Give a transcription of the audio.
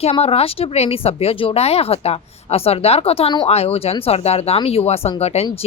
સંખ્યામાં રાષ્ટ્રપ્રેમી સભ્યો જોડાયા હતા. આ સરદાર કથાનું આયોજન સરદારધામ યુવા સંગઠન.